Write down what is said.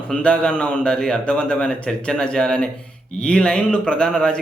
హుందాగా ఉండాలి, అర్థవంతమైన చర్చన చేయాలని ఈ లైన్లు ప్రధాన రాజకీయ.